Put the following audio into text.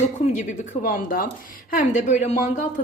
Lokum gibi bir kıvamda hem de böyle mangal.